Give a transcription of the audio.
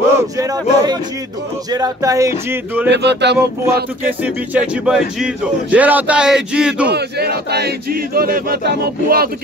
Geral tá rendido, geral tá rendido. Levanta a mão pro alto que esse beat é de bandido. Geral tá rendido, geral tá rendido. Levanta a mão pro alto.